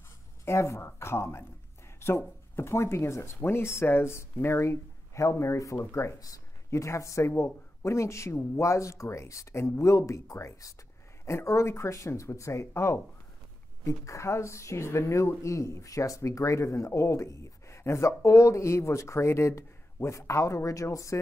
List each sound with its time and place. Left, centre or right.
0.5 s speech: left
6.1 s speech: left
6.7 s speech: left